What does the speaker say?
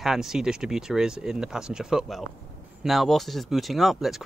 Hand C distributor is in the passenger footwell. Now, whilst this is booting up, let's